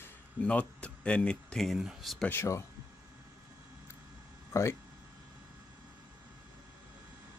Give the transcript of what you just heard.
Not anything special, right?